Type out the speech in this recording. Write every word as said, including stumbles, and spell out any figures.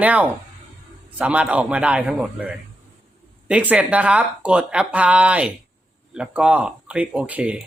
สามารถออกมาได้ทั้งหมดเลย ติ๊กเสร็จนะครับ กด apply แล้วก็คลิกโอเค